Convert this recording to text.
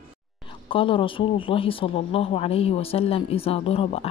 قال رسول الله صلى الله عليه وسلم: إذا ضرب.